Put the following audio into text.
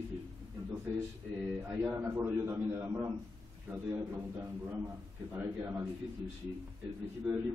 Entonces, ahí ahora me acuerdo yo también de Dan Brown, que el otro día le preguntaron en un programa que para él que era más difícil, si el principio del libro.